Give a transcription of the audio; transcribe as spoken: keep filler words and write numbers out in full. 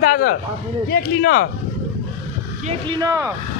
आज केक लिन, केक लिन।